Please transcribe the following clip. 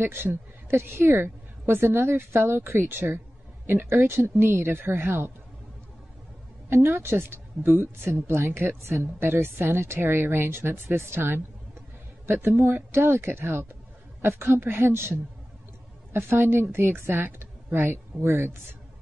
Conviction that here was another fellow creature in urgent need of her help. And not just boots and blankets and better sanitary arrangements this time, but the more delicate help of comprehension, of finding the exact right words.